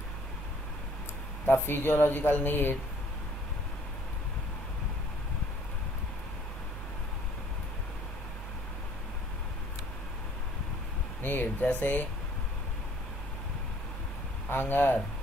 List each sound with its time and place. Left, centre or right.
1.4 s speech: left
11.2 s speech: left
14.5 s speech: left